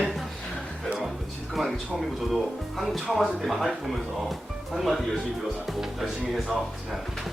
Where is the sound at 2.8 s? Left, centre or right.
Centre.